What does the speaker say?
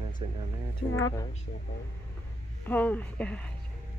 Sitting down there, tender touch, so far. Oh my God.